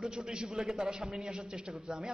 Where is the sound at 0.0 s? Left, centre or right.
Centre.